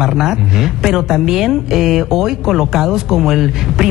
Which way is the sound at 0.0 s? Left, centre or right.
Centre.